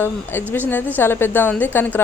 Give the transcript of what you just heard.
Exhibition అయితే చాలా పెద్ద ఉంది, కానీ.